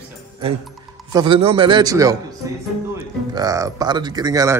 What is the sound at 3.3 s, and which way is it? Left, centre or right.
Speech, centre.